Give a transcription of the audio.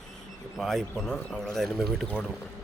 இப்போ ஆகி போனோம், அவ்வளோதான். இனிமேல் வீட்டுக்கு ஓடுவோம்.